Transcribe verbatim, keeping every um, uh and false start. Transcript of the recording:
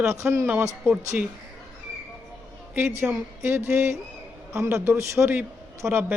রাখান নামাজ পড়ছি, এই যে এই যে আমরা দরুদ শরীফ পড়া।